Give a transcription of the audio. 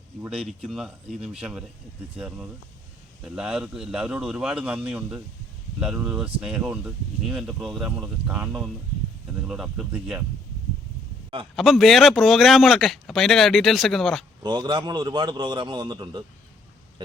ഇവിടെ ഇരിക്കുന്ന ഈ നിമിഷം വരെ എത്തിച്ചേർന്നത്. എല്ലാവരോടും ഒരുപാട് നന്ദിയുണ്ട്, എല്ലാവരോടും ഒരുപാട് സ്നേഹമുണ്ട്. ഇനിയും എന്റെ പ്രോഗ്രാമുകളൊക്കെ കാണണമെന്ന് ഞാൻ നിങ്ങളോട് അഭ്യർത്ഥിക്കുകയാണ്. അപ്പം വേറെ പ്രോഗ്രാമുകളൊക്കെ, അപ്പം അതിന്റെ ഡീറ്റെയിൽസ് ഒക്കെ ഒന്ന് പറ. പ്രോഗ്രാമുകൾ ഒരുപാട് പ്രോഗ്രാമുകൾ വന്നിട്ടുണ്ട്.